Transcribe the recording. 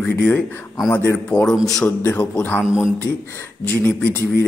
ভিডিওয় আমাদের পরম শ্রদ্ধেয় প্রধানমন্ত্রী, যিনি পৃথিবীর